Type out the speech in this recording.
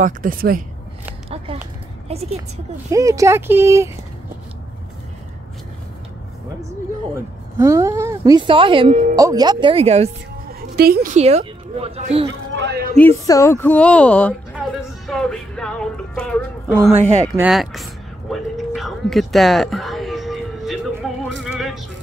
Walk this way. Okay. I have to get to Hey, Jackie. Where is he going? Huh? We saw him. Oh, yep, there he goes. Thank you. He's so cool. Oh my heck, Max. Look at that.